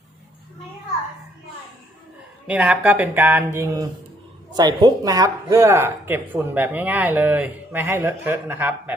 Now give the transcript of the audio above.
นี่นะครับก็เป็นการยิง ใส่พุกนะครับ เพื่อเก็บฝุ่นแบบง่าย ๆ เลย ไม่ให้เลอะเทอะนะครับแบบ